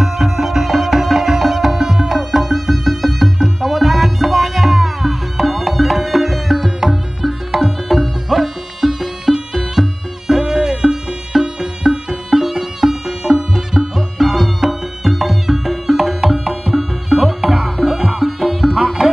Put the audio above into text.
Tepuk tangan semuanya. Oke. Ho. Hey. Ho ya. Ho ya. Ho ya. Ha.